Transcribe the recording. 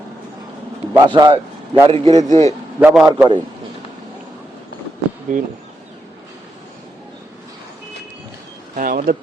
বাসায় গাড়ির গ্যারেজে ব্যবহার করে। বিভিন্ন। হ্যাঁ, আমাদের।